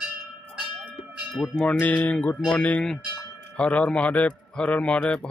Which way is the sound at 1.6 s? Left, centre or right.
Centre.